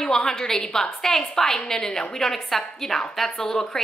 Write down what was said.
you 180 bucks. Thanks, bye. No, no, no, we don't accept, you know, that's a little crazy.